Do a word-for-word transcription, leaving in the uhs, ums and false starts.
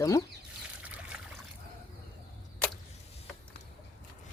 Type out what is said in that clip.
చేద్దాము.